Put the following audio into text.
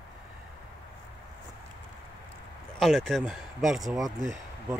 Ale ten bardzo ładny.